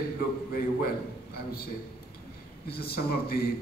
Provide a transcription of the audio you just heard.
Look very well, I would say. This is some of the